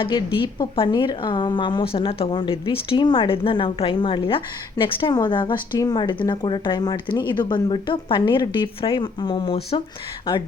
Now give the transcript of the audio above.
ಹಾಗೆ deep paneer ಮಾಮೋಸನ್ನು ತೊಗೊಂಡಿದ್ವಿ. Steam ಮಾಡಿದ್ನ ನಾವು try ಮಾಡಲಿಲ್ಲ. ನೆಕ್ಸ್ಟ್ ಟೈಮ್ ಹೋದಾಗ ಸ್ಟೀಮ್ ಮಾಡಿದ್ದನ್ನು ಕೂಡ ಟ್ರೈ ಮಾಡ್ತೀನಿ. ಇದು ಬಂದ್ಬಿಟ್ಟು ಪನ್ನೀರ್ ಡೀಪ್ ಫ್ರೈ ಮೋಮೋಸು.